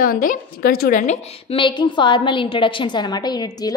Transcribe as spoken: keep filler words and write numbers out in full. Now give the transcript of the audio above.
ఉంది. ఇక్కడ చూడండి, making formal introductions అనమాట యూనిట్ త్రీలో.